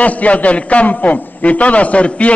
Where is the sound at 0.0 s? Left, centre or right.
Left.